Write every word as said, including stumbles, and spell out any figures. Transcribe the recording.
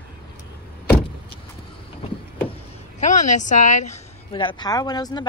Come on this side. We got the power windows in the back.